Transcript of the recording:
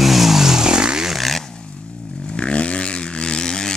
(no speech)